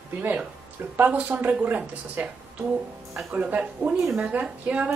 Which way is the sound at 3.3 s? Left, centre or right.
Centre.